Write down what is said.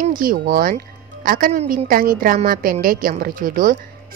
Ji Won akan membintangi drama pendek yang berjudul.